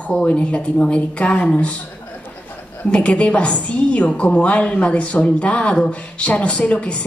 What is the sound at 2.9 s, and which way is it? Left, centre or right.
A woman's voice, left.